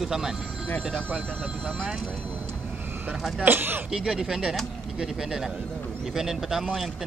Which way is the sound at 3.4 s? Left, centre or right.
Right.